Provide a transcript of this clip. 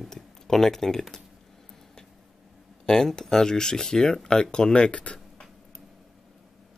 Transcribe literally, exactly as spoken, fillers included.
Connecting it. And as you see here, I connect.